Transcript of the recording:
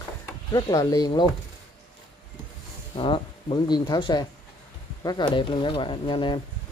Rất là liền luôn. Đó, bửng zin tháo xe. Rất là đẹp luôn nha các bạn nha anh em.